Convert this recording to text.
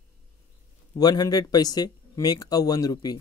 100 paise make a 1 rupee.